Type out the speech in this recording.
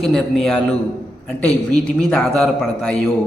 నిర్ణయాలు అంటే వీటి మీద ఆధారపడతాయో.